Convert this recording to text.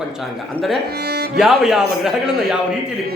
ಪಂಚಾಂಗ ಅಂದರೆ ಯಾವ ಯಾವ ಗ್ರಹಗಳನ್ನು ಯಾವ ರೀತಿಯಲ್ಲಿ.